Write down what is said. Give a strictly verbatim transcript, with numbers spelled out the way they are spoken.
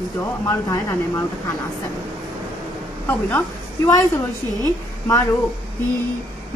ပြီးတော့အမတို့ဒါနဲ့ဒါနဲ့အမတို့တစ်ခါလာဆက်မယ်ဟုတ်ပြီနော်။ပြီးသွားပြီဆိုလို့ရှိရင်အမတို့ဒီ